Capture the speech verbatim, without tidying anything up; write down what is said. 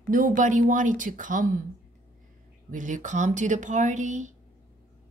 Nobody wanted to come. Will you come to the party?